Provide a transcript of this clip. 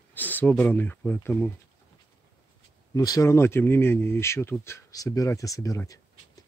Собранных, поэтому... Но все равно, тем не менее, еще тут собирать и собирать.